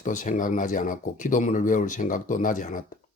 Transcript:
생각나지 않았고 기도문을 외울 생각도 나지 않았다.